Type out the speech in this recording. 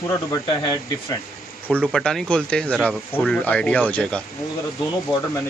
पूरा दुपट्टा है different. Full दुपट्टा नहीं खोलते ज़रा, फुल आइडिया हो जाएगा। वो ज़रा दोनों बॉर्डर मैंने।